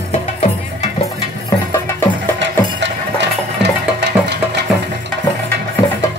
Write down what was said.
(no speech)